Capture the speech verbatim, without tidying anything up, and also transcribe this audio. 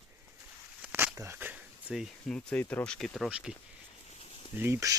Так, цей, ну цей трошки-трошки ліпше.